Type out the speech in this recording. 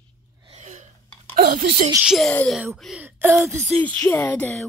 Officer Shadow! Officer Shadow!